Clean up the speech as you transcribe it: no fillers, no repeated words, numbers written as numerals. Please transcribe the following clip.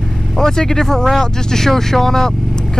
I'm gonna take a different route just to show Sean up.